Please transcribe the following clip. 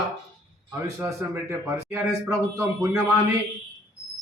అవిశ్వాసం పెట్టే పరిస్థితి. టీఆర్ఎస్ ప్రభుత్వం పుణ్యమాని.